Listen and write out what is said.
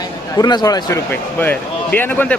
पूर्ण 1600 रुपये. बर, बियाणं कोणतं?